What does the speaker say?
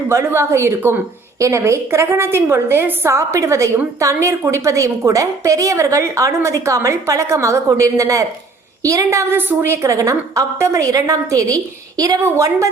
வலுவாக இருக்கும். எனவே கிரகணத்தின் பொழுது சாப்பிடுவதையும் தண்ணீர் குடிப்பதையும் கூட பெரியவர்கள் அனுமதிக்காமல் பழக்கமாக கொண்டிருந்தனர். இரண்டாவது சூரிய கிரகணம் அக்டோபர் 2ஆம் தேதி இரவு 9.